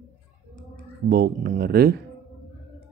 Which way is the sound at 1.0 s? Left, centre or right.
Right.